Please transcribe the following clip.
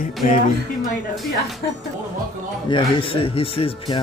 Maybe. Yeah, he might have, yeah. Yeah, he sees piano.